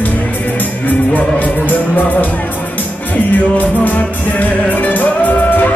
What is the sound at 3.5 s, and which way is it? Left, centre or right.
Music, left.